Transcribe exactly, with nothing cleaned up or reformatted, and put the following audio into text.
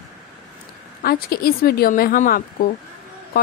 आज के इस वीडियो में हम आपको।